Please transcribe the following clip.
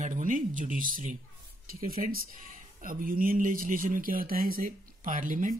होने जुडिशरी। ठीक है फ्रेंड्स, अब यूनियन लेजिस्लेचर में क्या होता है, इसे पार्लियामेंट।